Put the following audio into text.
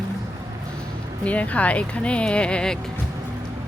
นี่นะคะ Iconic.